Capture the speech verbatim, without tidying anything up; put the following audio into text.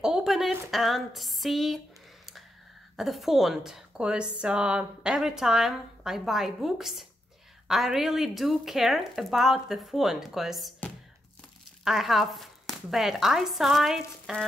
Open it and see the font, because uh, every time I buy books, I really do care about the font, because I have bad eyesight. And